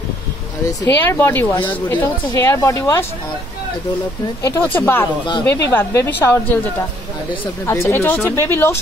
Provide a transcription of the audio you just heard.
Hair body wash, এটা হচ্ছে hair body wash. এটা হচ্ছে bath, baby bath, baby shower gel যেটা। আচ্ছা, এটা হচ্ছে বেবি।